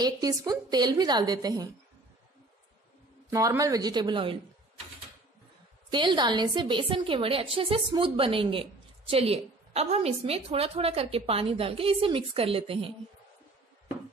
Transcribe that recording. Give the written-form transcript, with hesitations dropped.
1 teaspoon तेल भी डाल देते हैं, normal vegetable oil. तेल डालने से बेसन के वड़े अच्छे से स्मूथ बनेंगे। चलिए अब हम इसमें थोड़ा थोड़ा करके पानी डाल के इसे मिक्स कर लेते हैं।